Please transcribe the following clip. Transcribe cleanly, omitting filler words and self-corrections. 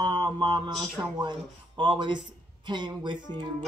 Mama, or someone always came with you.